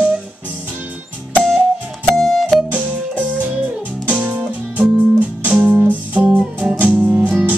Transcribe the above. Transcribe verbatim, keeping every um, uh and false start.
(no speech)